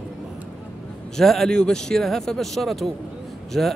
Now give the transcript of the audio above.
الله. جاء ليبشرها فبشرته، جاء.